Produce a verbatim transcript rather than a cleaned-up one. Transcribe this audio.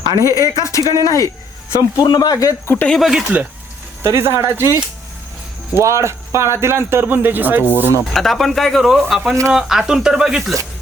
आणि हे एकाच ठिकाणी नाही, संपूर्ण बागेत कुठेही बघितलं तरी झाडाची वाढ, पानातील अंतर, बुंद्याची साईज. आता वरून आप- आता आपण काय करू, आपण आतून तर बघितलं.